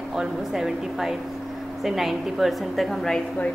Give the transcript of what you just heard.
Almost 75 से 90% तक हम राइस बॉईल।